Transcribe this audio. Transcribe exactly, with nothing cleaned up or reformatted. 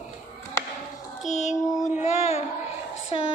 Kiuna.